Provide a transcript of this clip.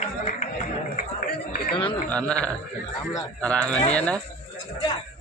అన్న. ಆರಾಮ, ನೀ ಅಣ್ಣ?